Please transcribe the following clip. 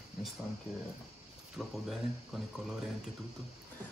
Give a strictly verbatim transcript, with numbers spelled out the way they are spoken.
Mi sta anche troppo bene con i colori e anche tutto.